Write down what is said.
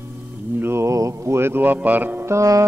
No puedo apartar.